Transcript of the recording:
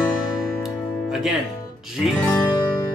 Again, G.